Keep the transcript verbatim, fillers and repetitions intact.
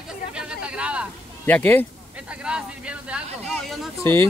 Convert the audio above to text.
¿Ya qué? ¿Estas gradas sirvieron de algo? No, yo no Sí.